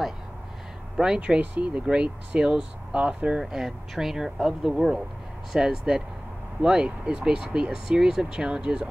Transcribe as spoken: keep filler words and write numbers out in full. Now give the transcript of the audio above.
Life. Brian Tracy, the great sales author and trainer of the world, says that life is basically a series of challenges.